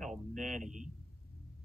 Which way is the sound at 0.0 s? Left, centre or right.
Right.